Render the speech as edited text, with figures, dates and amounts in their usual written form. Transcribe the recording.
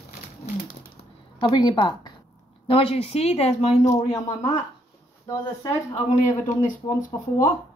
I'll bring it back. Now as you see, there's my nori on my mat. Now as I said, I've only ever done this once before.